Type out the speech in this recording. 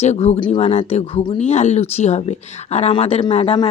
ঘুগনি বানাতে, ঘুগনি আর লুচি হবে। আর আমাদের ম্যাডাম।